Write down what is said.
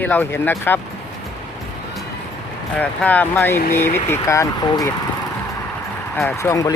ที่เราเห็นนะครับ ถ้าไม่มีวิธีการโควิด ช่วงบริ